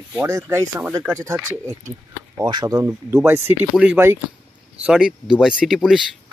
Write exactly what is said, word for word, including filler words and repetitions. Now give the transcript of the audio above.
পরে গাইস আমাদের কাছে থাকছে একটি অসাধারণ Dubai city police bike, sorry Dubai city police.